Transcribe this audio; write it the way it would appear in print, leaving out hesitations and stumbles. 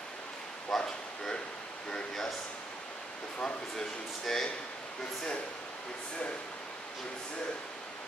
Watch. Good. Good. Yes. The front position. Stay. Good sit. Good sit. Good sit.